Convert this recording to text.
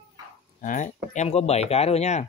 Đấy, em có 7 cái thôi nhá.